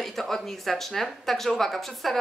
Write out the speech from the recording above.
I to od nich zacznę. Także uwaga, przedstawiam.